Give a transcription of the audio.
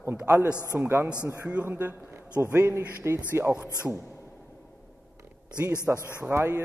Und alles zum Ganzen Führende, so wenig steht sie auch zu. Sie ist das freie,